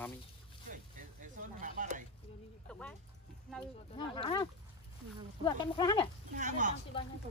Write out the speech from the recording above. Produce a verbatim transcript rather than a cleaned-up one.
ជួយអេសុនមកបាត់ហើយ នៅ ណាយកតែមកខ្លះនេះ ណាមក។